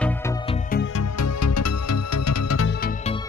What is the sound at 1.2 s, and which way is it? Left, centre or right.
Music, left.